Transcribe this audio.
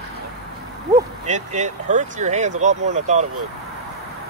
Woo. It hurts your hands a lot more than I thought it would.